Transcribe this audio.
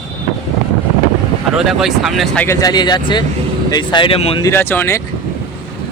আর ও দেখো ওই সামনে সাইকেল চালিয়ে যাচ্ছে। এই সাইডে মন্দির আছে অনেক।